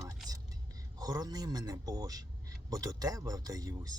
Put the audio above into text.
Хорони мене, Боже, бо до Тебе вдаюсь.